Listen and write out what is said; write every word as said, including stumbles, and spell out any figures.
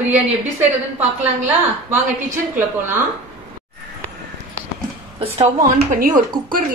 பிரியாணி எப்படி செய்யறதுன்னு பார்க்கலாங்களா? வாங்க கிச்சனுக்குள்ள போலாம். ஸ்டவ் ஆன் பண்ணி ஒரு குக்கர்.